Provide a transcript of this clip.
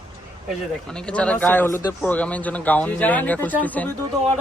এই যে দেখেন, অনেকে যারা গায়ে হলুদের প্রোগ্রামের জন্য গাউন লেহেঙ্গা যারা নিতে চান খুঁজতেছেন। খুবই দ্রুত।